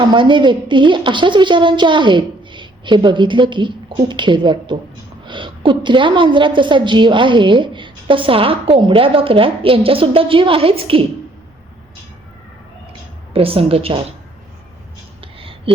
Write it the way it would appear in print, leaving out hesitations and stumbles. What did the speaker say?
सामान्य व्यक्तीही अशाच विचारांच्या आहेत हे बघितलं की खूप खेद वाटतो. कुत्र्या मांजरात जसा जीव आहे तसा कोंबड्या बकऱ्या यांच्यासुद्धा जीव आहेच की. प्रसंग 4.